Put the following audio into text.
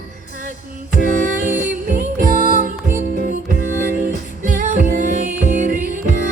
หักใจ ไม่ยอมคิดผูกพันแล้วไง หรือ